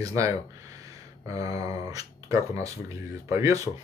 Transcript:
Не знаю, как у нас выглядит по весу.